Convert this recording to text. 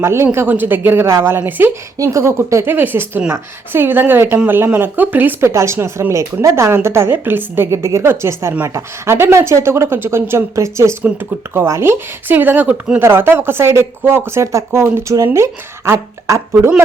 మళ్ళీ ఇంకా కొంచెం దగ్గరగా రావాలనేసి ఇంకొక కుట్టు అయితే వేసేస్తున్నా. సో ఈ విధంగా వేయటం వల్ల మనకు ప్రిల్స్ పెట్టాల్సిన అవసరం లేకుండా దానంతటా అదే ప్రిల్స్ దగ్గర దగ్గరగా వచ్చేస్తాయి అనమాట. అంటే మన చేతితో కూడా కొంచెం కొంచెం ప్రెస్ చేసుకుంటూ కుట్టుకోవాలి. సో ఈ విధంగా కుట్టుకున్న తర్వాత ఒక సైడ్ ఎక్కువ ఒక సైడ్ తక్కువ ఉంది చూడండి. అప్పుడు.